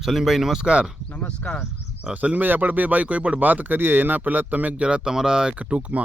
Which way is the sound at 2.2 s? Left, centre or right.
Right.